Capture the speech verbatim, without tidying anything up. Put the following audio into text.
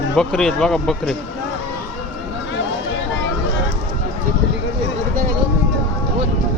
बकरी आहेत बघा, बकरी.